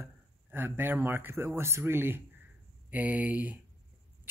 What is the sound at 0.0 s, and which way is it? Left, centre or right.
Speech, right.